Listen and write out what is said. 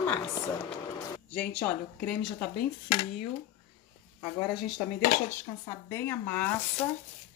Massa. Gente, olha, o creme já tá bem frio. Agora a gente também deixou descansar bem a massa.